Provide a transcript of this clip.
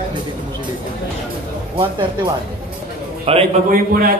131. Alright, baguhin po natin.